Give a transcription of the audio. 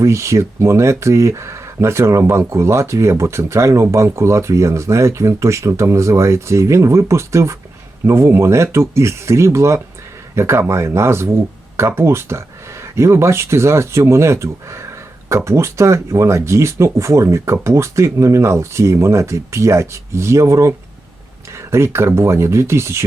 Вихід монети Національного банку Латвії або Центрального банку Латвії, я не знаю, як він точно там називається. І він випустив нову монету із срібла, яка має назву Капуста. І ви бачите зараз цю монету. Капуста, вона дійсно у формі капусти. Номінал цієї монети 5 євро. Рік карбування.